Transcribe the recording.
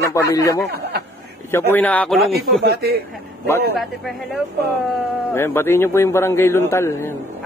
Ng pamilya mo. Siya po yung nakakulong. Bati po, bati. Bati po, hello po. Ayan, batiin niyo po yung barangay Luntal. Ayan.